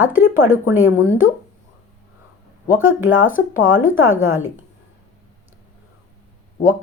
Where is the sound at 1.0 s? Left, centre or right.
Left.